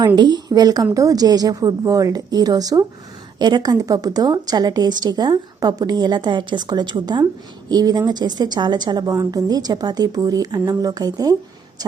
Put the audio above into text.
అండి, welcome to JJ food world. ఈరోజు ఎర్ర కందిపప్పుతో చాలా టేస్టీగా పప్పుని ఎలా తయారు చేసుకోవాలో చూద్దాం. ఈ విధంగా చేస్తే చాలా చాలా బాగుంటుంది. చపాతీ, పూరి, అన్నంలోకి అయితే.